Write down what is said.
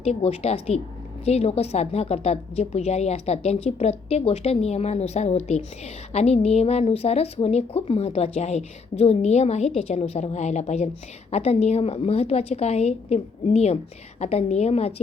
प्रत्येक गोष्ट असती, जे लोक साधना करतात, जे पुजारी असतात, त्यांची प्रत्येक गोष्ट नियमानुसार होते आणि नियमानुसारच होणे खूप महत्त्वाचे आहे. जो नियम आहे त्याच्यानुसार व्हायला पाहिजे. आता नियम महत्त्वाचे काय आहे ते नियम. आता नियमाचे.